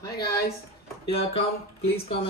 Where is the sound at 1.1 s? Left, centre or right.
Centre.